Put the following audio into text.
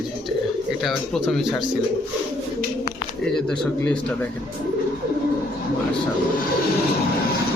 এটা প্রথমেই ছাড়ছিলেন। এই যে দর্শক, লেজটা দেখেন, মাশাআল্লাহ।